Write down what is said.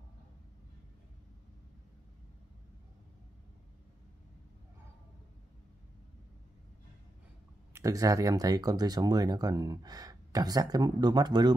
Thực ra thì em thấy con V60 nó còn cảm giác cái đôi mắt với đôi.